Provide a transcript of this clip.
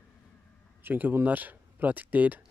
Çünkü bunlar pratik değil.